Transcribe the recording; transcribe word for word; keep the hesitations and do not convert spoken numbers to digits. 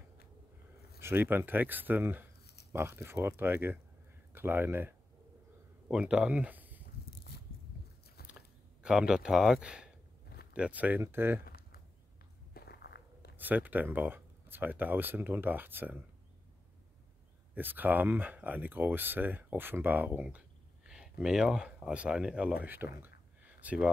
Schrieb an Texten, machte Vorträge, kleine. Und dann kam der Tag, der zehnte September zweitausendachtzehn. Es kam eine große Offenbarung, mehr als eine Erleuchtung. Sie war